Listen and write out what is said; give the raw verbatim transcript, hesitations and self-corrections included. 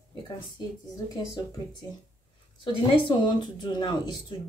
You can see it is looking so pretty. So the next thing we want to do now is to